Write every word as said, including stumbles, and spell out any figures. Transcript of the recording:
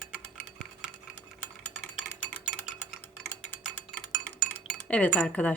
Evet arkadaşlar.